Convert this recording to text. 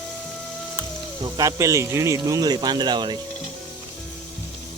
તો કાપેલી ઝીણી ડુંગળી પાંદડાવાળી.